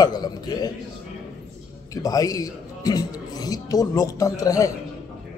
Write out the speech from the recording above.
लगल हमके कि भाई, यही तो लोकतंत्र है।